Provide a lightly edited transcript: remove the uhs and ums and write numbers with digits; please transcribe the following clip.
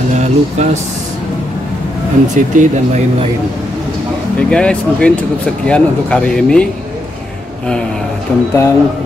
Ada Lukas, NCT dan lain-lain. Oke guys, mungkin cukup sekian untuk hari ini tentang